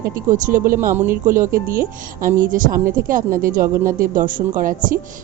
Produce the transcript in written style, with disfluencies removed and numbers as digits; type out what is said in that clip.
কান্নাকাটি করছিল বলে মামুনির কোলে ওকে দিয়ে আমি এই যে সামনে থেকে আপনাদের জগন্নাথ দেব দর্শন করাচ্ছি।